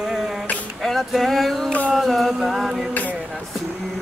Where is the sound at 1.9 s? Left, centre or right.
Centre.